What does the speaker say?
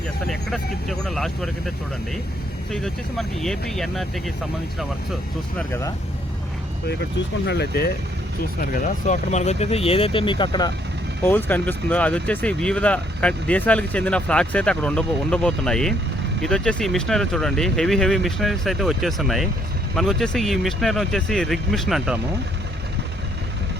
చేస్తాను, ఎక్కడ స్కిప్ చేయకుండా లాస్ట్ వరకు అయితే చూడండి. సో ఇది వచ్చేసి మనకి ఏపీ ఎన్ఆర్టీకి సంబంధించిన వర్క్స్ చూస్తున్నారు కదా. సో ఇక్కడ చూసుకుంటున్నట్లయితే చూస్తున్నారు కదా. సో అక్కడ మనకు వచ్చేసి ఏదైతే మీకు అక్కడ పోల్స్ కనిపిస్తుందో అది వచ్చేసి వివిధ దేశాలకు చెందిన ఫ్లాగ్స్ అయితే అక్కడ ఉండబోతున్నాయి. ఇది వచ్చేసి ఈ మిషనరీ చూడండి, heavy heavy machineries అయితే వచ్చేస్తున్నాయి. మనకు వచ్చేసి ఈ మిషనరీ వచ్చేసి రిగ్ మిషన్ అంటాము.